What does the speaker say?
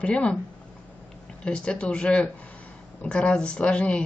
Проблема. То есть это уже гораздо сложнее.